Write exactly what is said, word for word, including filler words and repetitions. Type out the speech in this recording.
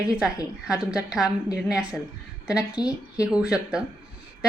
आहे हा तुमचा ठाम निर्णय असेल तर नक्की हे होऊ शकतं. तर.